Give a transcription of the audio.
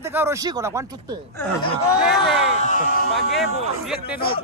Este cabro chico, la cuanto usted. Ustedes, ¿pa' qué, po? Si este no.